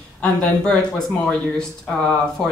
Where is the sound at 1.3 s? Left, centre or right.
Centre.